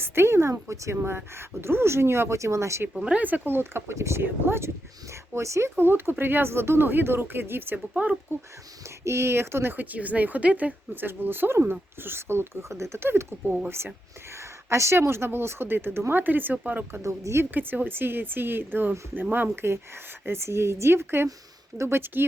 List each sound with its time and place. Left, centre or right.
0.0 s speech: right
0.9 s speech: right
2.9 s speech: centre
3.2 s speech: right
5.1 s speech: right
9.0 s speech: right
13.4 s speech: centre
13.7 s speech: right
17.0 s speech: right
17.5 s speech: right